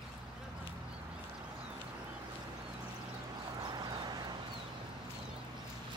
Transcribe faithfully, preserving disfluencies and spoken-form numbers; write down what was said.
(no speech)